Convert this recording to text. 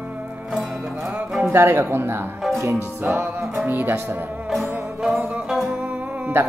誰がこんな現実を見出しただろう。だ。